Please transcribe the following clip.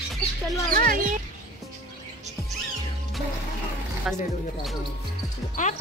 चलो।